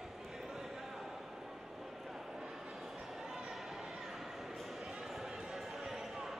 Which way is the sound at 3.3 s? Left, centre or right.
Centre.